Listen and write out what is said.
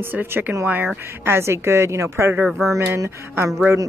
Instead of chicken wire as a good, you know, predator, vermin, rodent.